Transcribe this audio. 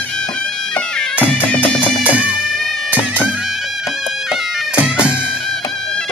(no speech)